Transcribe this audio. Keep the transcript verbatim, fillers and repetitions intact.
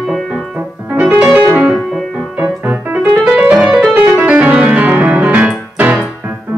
(no speech)